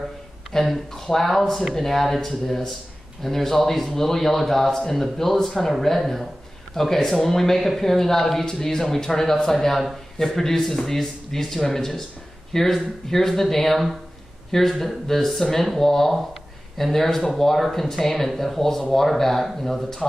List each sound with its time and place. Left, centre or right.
0.5 s speech: centre